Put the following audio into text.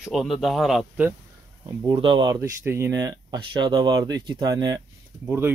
Onda daha rahattı. Burada vardı işte, yine aşağıda vardı iki tane. Burada.